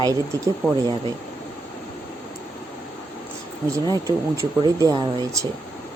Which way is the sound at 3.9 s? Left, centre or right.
Centre.